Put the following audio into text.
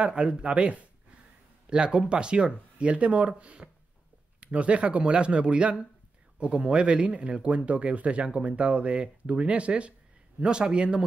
A la vez la compasión y el temor, nos deja como el asno de Buridán o como Evelyn en el cuento que ustedes ya han comentado de Dublineses, no sabiendo muy